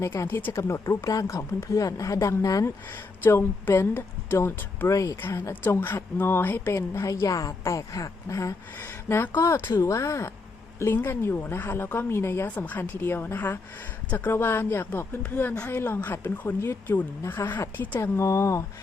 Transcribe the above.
ในการที่จะกำหนดรูปร่างของเพื่อนๆนะคะ ดังนั้นจง bend don't break ค่ะจงหัดงอให้เป็นนะคะอย่าแตกหักนะคะ นะก็ถือว่าลิงก์กันอยู่นะคะ แล้วก็มีนัยสำคัญทีเดียวนะคะจักรวาลอยากบอกเพื่อนๆ ให้ลองหัดเป็นคนยืดหยุ่นนะคะ หัดที่จะงอ